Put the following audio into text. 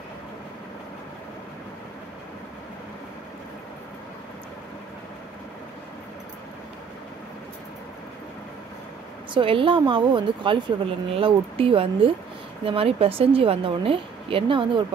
so எல்லா மாவும் வந்து காலிஃப்ளவரில் நல்லா ஒட்டி வந்து இந்த மாதிரி பிசைஞ்சு வந்தவுடனே எண்ணெய் வந்து ஒரு